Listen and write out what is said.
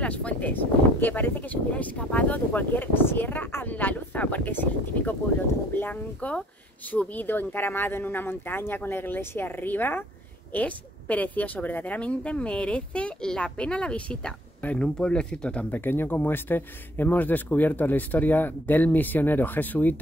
Las Fuentes, que parece que se hubiera escapado de cualquier sierra andaluza, porque es el típico pueblo todo blanco, subido, encaramado en una montaña con la iglesia arriba. Es precioso, verdaderamente merece la pena la visita. En un pueblecito tan pequeño como este hemos descubierto la historia del misionero jesuita.